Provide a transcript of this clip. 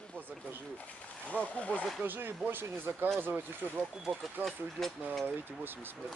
Куба закажи. 2 куба закажи и больше не заказывать. И все, 2 куба как раз уйдет на эти 80 метров.